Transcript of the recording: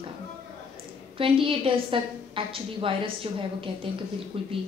का। 28 डेज़ तक actually virus जो है वो कहते हैं कि बिल्कुल भी।